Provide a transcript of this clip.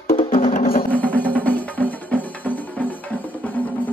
(no speech)